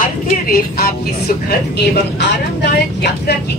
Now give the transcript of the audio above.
भारतीय रेल आपकी सुखद एवं आरामदायक यात्रा की।